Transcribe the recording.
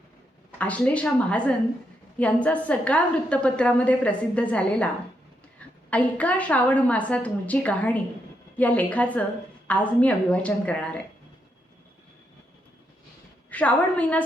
आश्लेषा महाजन यांचा सकाळ वृत्तपत्रामध्ये प्रसिद्ध झालेला ऐका श्रावण मासा तुमची कहाणी या लेखाचं आज मी अभिवाचन करणार आहे. श्रावण महिना.